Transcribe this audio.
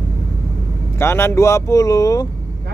Kanan 20.